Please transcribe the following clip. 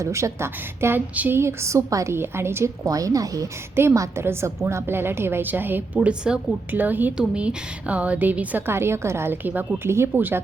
शकता. त्यात जी सुपारी आणि जे कॉईन आहे ते मात्र जपून आपल्याला ठेवायचे आहे. पुढचं कुठलंही तुम्ही देवीचं कार्य कराल किंवा कुठलीही पूजा.